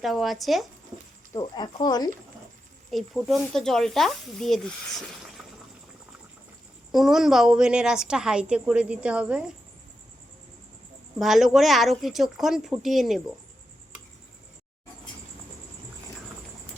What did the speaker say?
টাও আছে। তো এখন এই ফুটন্ত জলটা দিয়ে দিচ্ছি। উনুন বা ওভেনের আঁচটা হাইতে করে দিতে হবে। ভালো করে আরও কিছুক্ষণ ফুটিয়ে নেব।